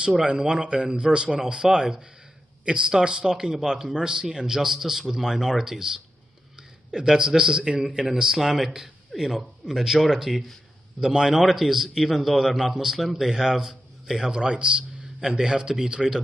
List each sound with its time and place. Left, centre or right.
0.2 s a man's voice: right; by 10.4 s centre
11.0 s a man's voice: centre
11.3 s a man's voice: centre